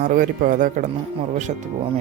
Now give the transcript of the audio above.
6 വരി പാത കടന്ന് മറുവശത്ത് പോകാൻ.